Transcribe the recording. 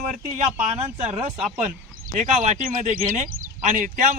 वरती या पानांचा रस आपण एका वाटीमध्ये घेणे आणि त्या.